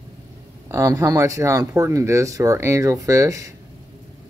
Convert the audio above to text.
How important it is to our angelfish.